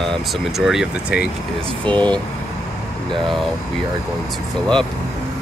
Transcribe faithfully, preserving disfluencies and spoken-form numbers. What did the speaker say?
Um, so majority of the tank is full. Now we are going to fill up.